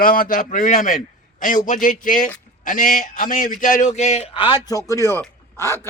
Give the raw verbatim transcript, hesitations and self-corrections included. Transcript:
માતા પ્રવીણાબેન અહીં ઉપસ્થિત છે અને અમે વિચાર્યું કે આ છોકરીઓ આ.